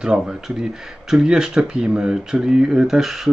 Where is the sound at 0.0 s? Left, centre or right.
Centre.